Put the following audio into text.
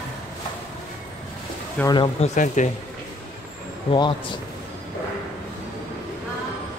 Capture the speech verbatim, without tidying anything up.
有两 percent 的，What？